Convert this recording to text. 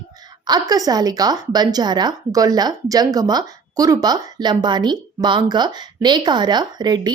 ಅಕ್ಕಸಾಲಿಗ, ಬಂಜಾರ, ಗೊಲ್ಲ, ಜಂಗಮ, ಕುರುಬ, ಲಂಬಾಣಿ, ಮಾಂಗ, ನೇಕಾರ, ರೆಡ್ಡಿ.